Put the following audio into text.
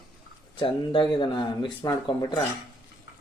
ಚೆಂದಾಗಿ ಇದನ್ನು ಮಿಕ್ಸ್ ಮಾಡ್ಕೊಂಬಿಟ್ರೆ.